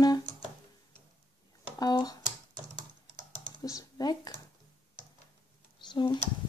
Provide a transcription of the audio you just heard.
Auch das weg. So.